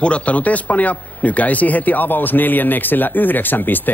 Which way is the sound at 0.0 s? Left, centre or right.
Left.